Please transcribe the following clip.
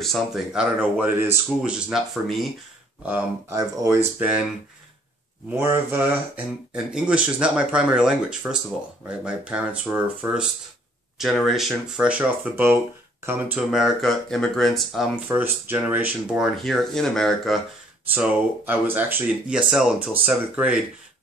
Something. I don't know what it is. School was just not for me. I've always been more of a, and English is not my primary language, first of all, right? My parents were first generation, fresh off the boat, coming to America, immigrants. I'm first generation born here in America. So I was actually in ESL until seventh grade.